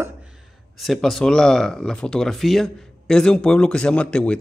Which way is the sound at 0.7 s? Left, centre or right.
Centre.